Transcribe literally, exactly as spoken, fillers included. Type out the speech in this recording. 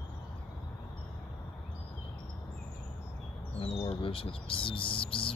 And the warbler says bzz, bzz, bzz.